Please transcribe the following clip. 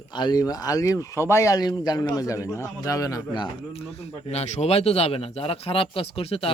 আলিম আলিম সবাই আলিম জাহান্নামে যাবে না। যাবে না। না। না, সবাই তো যাবে না, যারা খারাপ কাজ করছে তারা।